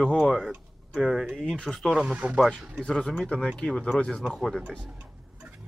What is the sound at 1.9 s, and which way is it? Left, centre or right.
Speech, centre.